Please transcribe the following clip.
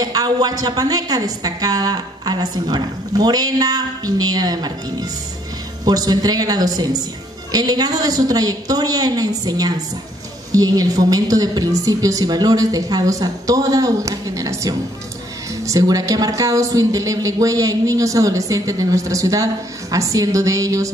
Ahuachapaneca destacada a la señora Morena Pineda de Martínez por su entrega a la docencia, el legado de su trayectoria en la enseñanza y en el fomento de principios y valores dejados a toda una generación. Segura que ha marcado su indeleble huella en niños adolescentes de nuestra ciudad, haciendo de ellos